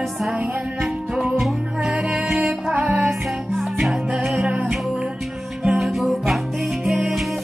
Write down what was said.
Sayana tumhare paas, sada raho Raghupati ke.